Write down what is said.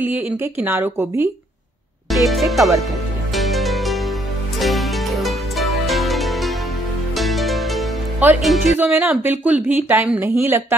लिए इनके किनारों को भी टेप से कवर कर दिया। और इन चीज़ों में ना बिल्कुल भी टाइम नहीं लगता।